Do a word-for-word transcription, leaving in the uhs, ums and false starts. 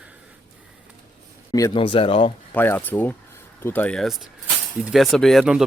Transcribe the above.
Jedno zero, pajacu. Tutaj jest. I dwie sobie, jedną do